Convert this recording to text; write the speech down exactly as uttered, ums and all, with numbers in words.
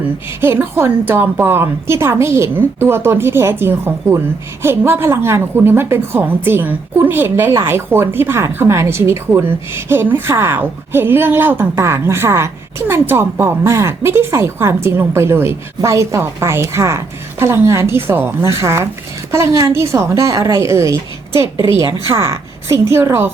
เห็นคนจอมปลอมที่ทำให้เห็นตัวตนที่แท้จริงของคุณ เห็นว่าพลังงานของคุณเนี่ยมันเป็นของจริง คุณเห็นหลาย ๆ คนที่ผ่านเข้ามาในชีวิตคุณ เห็นข่าว เห็นเรื่องเล่าต่างๆนะคะ ที่มันจอมปลอมมาก ไม่ได้ใส่ความจริงลงไปเลย ใบต่อไปค่ะ พลังงานที่สองนะคะ พลังงานที่สองได้อะไรเอ่ยเจ็ดเหรียญค่ะ สิ่งที่รอ